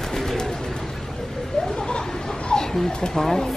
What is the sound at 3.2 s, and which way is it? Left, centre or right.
Speech, centre.